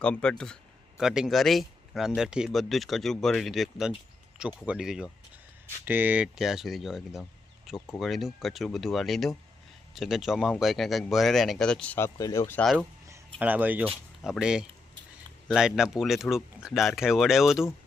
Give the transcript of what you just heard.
Complete cutting કરી અને અંદરથી બધું જ કચરું ભરી લીધું, એકદમ ચોખ્ખું કરી દીધું. જો, ઠેઠ ત્યાં સુધી જો એકદમ ચોખ્ખું કરી દીધું, કચરું બધું વાળી લીધું છે કે ચોમાસું કંઈક ને કંઈક ભરે રહે એને કદાચ સાફ કરી લેવું સારું. અને આ બાજુ જો આપણે લાઇટના પુલે થોડુંક ડાર્ખાઈ વડાવ્યું હતું.